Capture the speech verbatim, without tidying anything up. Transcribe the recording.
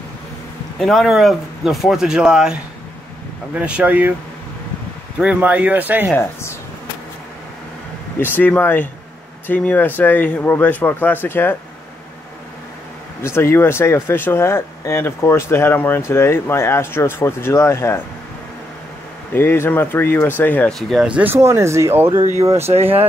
In honor of the fourth of July, I'm gonna show you three of my U S A hats. You see my Team U S A World Baseball Classic hat, just a U S A official hat, and of course the hat I'm wearing today, my Astros fourth of July hat. These are my three U S A hats, you guys. This one is the older U S A hat.